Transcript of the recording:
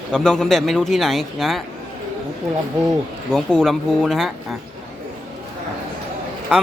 สมเด็จไม่รู้ที่ไหนนะฮะ หลวงปู่ลำพู หลวงปู่ลำพูนะฮะอ่ะ